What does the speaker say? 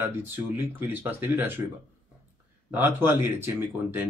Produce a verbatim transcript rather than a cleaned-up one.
ტრადიციული კბილის პასტები რა შვება. დაათვალიერე ჩემი კონტენტი.